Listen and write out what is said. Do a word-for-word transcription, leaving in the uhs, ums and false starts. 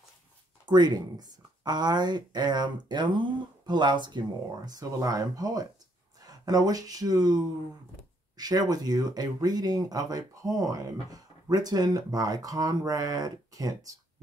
Greetings. I am M. Pulowski Moore, Silver Lion Poet, and I wish to share with you a reading of a poem written by Conrad Kent.